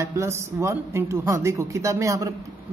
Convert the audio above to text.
Plus 1 into, हाँ देखो किताब में यहाँ पर।